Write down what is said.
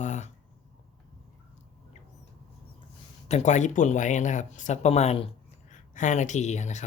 แตงกวาญี่ปุ่นไว้นะครับ สักประมาณ 5 นาทีนะครับ